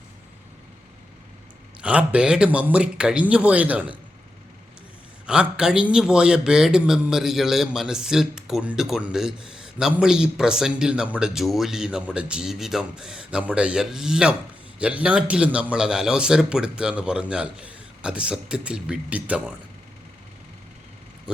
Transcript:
ആ bad memory കഴിഞ്ഞു പോയതാണ്. ആ കഴിഞ്ഞു പോയ ബാഡ് മെമ്മറികളെ മനസ്സിൽ കൊണ്ടുകൊണ്ട് നമ്മൾ ഈ പ്രസൻറ്റിൽ നമ്മുടെ ജോലി, നമ്മുടെ ജീവിതം, നമ്മുടെ എല്ലാറ്റിലും നമ്മളത് അലോസരപ്പെടുത്തുക എന്ന് പറഞ്ഞാൽ അത് സത്യത്തിൽ വിഡ്ഢിത്തമാണ്.